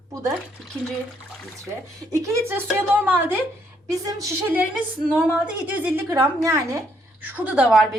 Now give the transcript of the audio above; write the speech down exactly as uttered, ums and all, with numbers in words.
Bu da ikinci litre. iki litre suya normalde bizim şişelerimiz normalde yedi yüz elli gram, yani şurada da var.